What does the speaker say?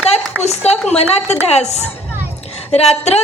हातात पुस्तक, मनात ध्यास, रात्र.